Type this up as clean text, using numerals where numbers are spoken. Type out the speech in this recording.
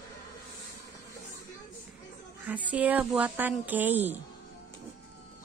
Hasil buatan Kei.